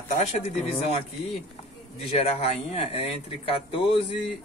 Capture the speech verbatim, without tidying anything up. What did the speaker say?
A taxa de divisão aqui de gerar rainha é entre quatorze.